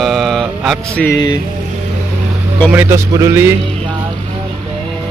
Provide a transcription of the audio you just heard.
Aksi Komunitas Peduli.